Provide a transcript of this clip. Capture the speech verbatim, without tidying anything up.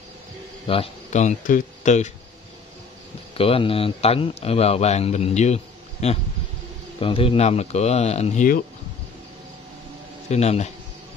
Rồi con thứ tư của anh Tấn ở Bàu Bàng Bình Dương ha. Con thứ năm là của anh Hiếu. Thứ năm này.